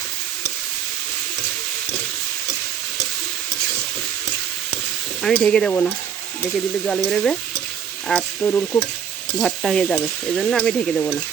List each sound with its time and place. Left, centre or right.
5.2 s speech: centre
7.0 s speech: centre
8.4 s stir: left
9.4 s stir: centre
10.3 s speech: centre